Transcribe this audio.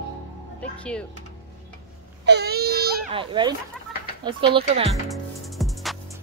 They're cute. All right, you ready? Let's go look around.